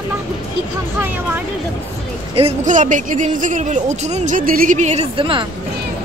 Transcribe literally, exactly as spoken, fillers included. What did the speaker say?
Bir kampanya vardır da bu süre için. Evet, bu kadar beklediğimize göre böyle oturunca deli gibi yeriz, değil mi?